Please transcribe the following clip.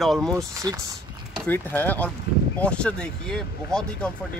Almost 6 feet है और posture देखिए बहुत ही कंफर्टेबल।